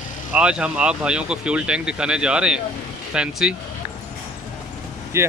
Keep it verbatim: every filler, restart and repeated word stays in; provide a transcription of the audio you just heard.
आज हम आप भाइयों को फ्यूल टैंक दिखाने जा रहे हैं फैंसी। ये।